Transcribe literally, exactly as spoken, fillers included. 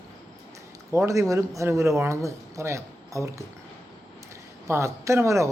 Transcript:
കോടതി പോലും അനുകൂലമാണെന്ന് പറയാം അവർക്ക്. അപ്പം അത്തരമൊരു.